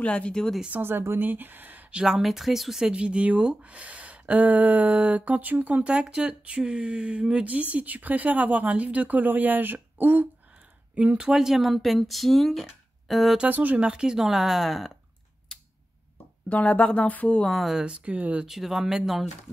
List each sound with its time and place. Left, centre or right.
0.0 s speech: centre
0.7 s a woman's voice: right
1.9 s speech: centre; by 10.2 s right
11.0 s speech: right
11.3 s speech: centre
13.5 s speech: right
13.7 s speech: centre
15.5 s a sound: centre
16.4 s speech: left
17.5 s speech: centre
17.7 s speech: right
18.4 s speech: centre